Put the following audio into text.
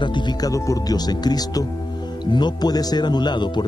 Ratificado por Dios en Cristo, no puede ser anulado por